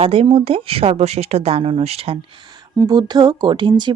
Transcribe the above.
তাদের মধ্যে সর্বশ্রেষ্ঠ দান অনুষ্ঠান। বুদ্ধ কঠিন।